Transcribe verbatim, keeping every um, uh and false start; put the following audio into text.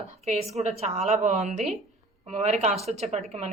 Face కూడా చాలా బాగుంది. అమ్మవారి కాస్ట్ వచ్చేప్పటికి మనకి.